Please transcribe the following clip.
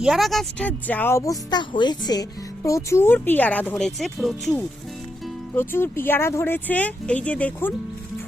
পেয়ারা গাছটার যা অবস্থা হয়েছে, প্রচুর পেয়ারা ধরেছে, প্রচুর প্রচুর পেয়ারা ধরেছে। এই যে দেখুন।